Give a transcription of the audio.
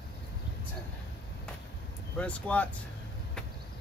10. Front squats.